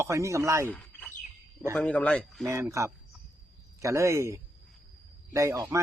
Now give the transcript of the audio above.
ค่อยมีกำไร บ่ค่อยมีกำไร แม่นครับ ก็เลยได้ออกมา